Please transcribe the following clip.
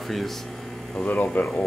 He's a little bit